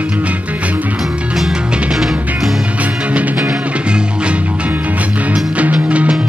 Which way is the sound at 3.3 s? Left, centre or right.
Centre.